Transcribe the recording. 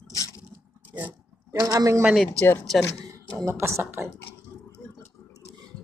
Yan. Yung aming manager dyan, nakasakay.